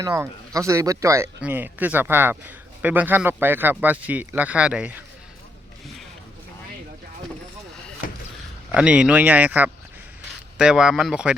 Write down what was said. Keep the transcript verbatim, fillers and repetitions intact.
น้องเขาซื้อเบิดจ่อยนี่คือสภาพ ไปเบิ่งขั้นต่อไปครับว่าสิราคาใด อันนี้หน่วยใหญ่ครับ แต่ว่ามันบ่ค่อย